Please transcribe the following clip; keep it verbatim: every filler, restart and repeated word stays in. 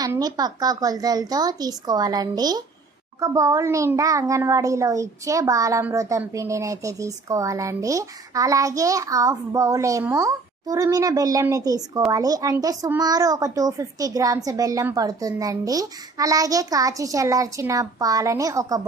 అన్ని పక్కా కొలతలతో తీసుకోవాలండి. ఒక బౌల్ నిండా అంగన్వాడీలో ఇచ్చే బాలామృతం పిండిని అయితే తీసుకోవాలండి. అలాగే హాఫ్ బౌల్ ఏమో తురిమిన బెల్లంని తీసుకోవాలి. అంటే సుమారు ఒక two fifty grams బెల్లం పడుతుందండి. అలాగే కాచి చల్లార్చిన పాలని ఒక.